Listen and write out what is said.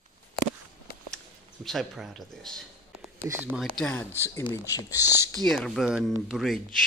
I'm so proud of this. This is my dad's image of Skireburn Bridge.